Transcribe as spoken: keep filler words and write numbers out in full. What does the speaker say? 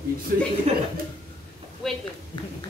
Wait, wait.